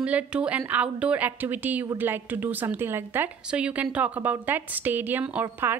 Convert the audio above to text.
To an outdoor activity you would like to do, something like that. So you can talk about that stadium or park.